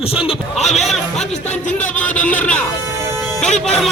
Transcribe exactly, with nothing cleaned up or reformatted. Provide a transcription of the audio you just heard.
ಇಷ್ಟೊಂದು ಆ ವೇರು ಪಾಕಿಸ್ತಾನ್ ಜಿಂದಾಬಾದ್ ಅಂದರ್ನ ಗಡಿಪಾರು.